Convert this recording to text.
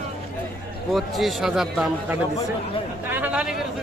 25,000 দাম কাটে দিছে।